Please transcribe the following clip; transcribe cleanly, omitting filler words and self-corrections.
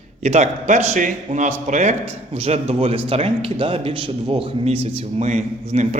І так, перший у нас проєкт вже доволі старенький, да, більше 2 місяців ми з ним.